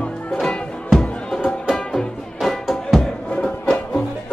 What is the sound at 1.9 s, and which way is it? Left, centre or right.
Music, centre.